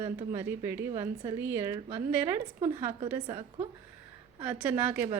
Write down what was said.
ಅಂತೂ ಮರಿಬೇಡಿ. ಒಂದ್ಸಲಿ ಒಂದೆರಡು ಸ್ಪೂನ್ ಹಾಕಿದ್ರೆ ಸಾಕು, ಚೆನ್ನಾಗೇ.